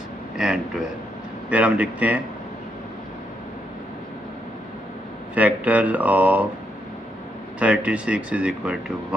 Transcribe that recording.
and 12। फिर हम लिखते हैं factors of 36 is equal to।